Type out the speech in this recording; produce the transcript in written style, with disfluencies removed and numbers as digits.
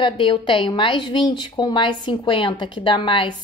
D eu tenho mais 20 com mais 50, que dá mais